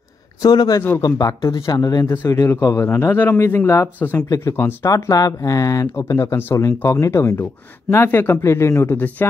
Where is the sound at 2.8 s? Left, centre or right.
Left.